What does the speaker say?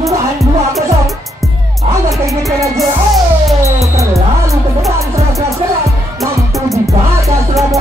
2-0. Angkat ke kiri aja. Oh, terlalu ke depan saudara-saudara sekalian, mampu dibaca saudara.